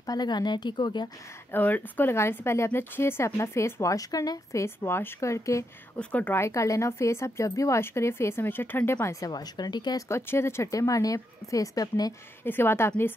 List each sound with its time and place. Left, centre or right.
0.0 s speech: left
1.5 s speech: left
2.1 s speech: left
4.7 s speech: left
5.9 s speech: centre
6.3 s speech: left
9.2 s speech: left
9.9 s a woman's voice: left
12.4 s speech: left